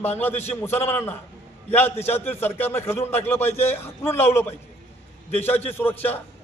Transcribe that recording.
बांगलादेशी मुसलमानांना या देशातील सरकारनं खरडून टाकलं पाहिजे, हाकलून लावलं पाहिजे. देशाची सुरक्षा.